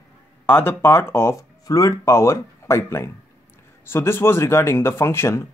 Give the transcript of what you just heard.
are the part of fluid power pipeline. So this was regarding the function.